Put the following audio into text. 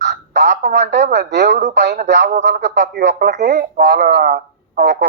పాపం అంటే దేవుడు పైన దేవదూతలకి ప్రతి ఒక్కరికి వాళ్ళ.